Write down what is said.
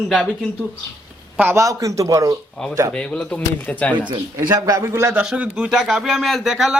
গাভী কিন্তু পাবাও কিন্তু বড়। অবশ্যই ভাই, এগুলো তো মিলতে চায় না। বুঝছেন? এইসব গাভীগুলা দর্শক দুইটা গাভী আমি আজ দেখালাম।